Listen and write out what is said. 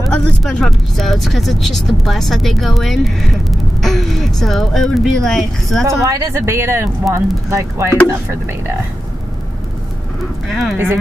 Of the SpongeBob episodes, because it's just the bus that they go in. So it would be like, so that's. But why does a beta one, like, why is that for the beta? I don't Is it